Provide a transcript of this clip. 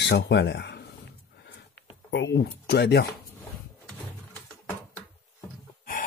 烧坏了呀！哦，拽掉。